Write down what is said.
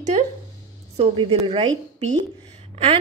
So we will write P, and